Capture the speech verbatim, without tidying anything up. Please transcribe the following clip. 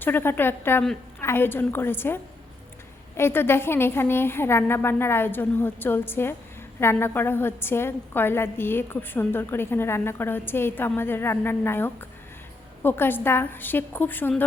ছোটোখাটো একটা আয়োজন করেছে। এই তো দেখেন, এখানে রান্না বান্নার আয়োজন চলছে, রান্না করা হচ্ছে কয়লা দিয়ে, খুব সুন্দর করে এখানে রান্না করা হচ্ছে। এই তো আমাদের রান্নার নায়ক প্রকাশ দা, সে খুব সুন্দর।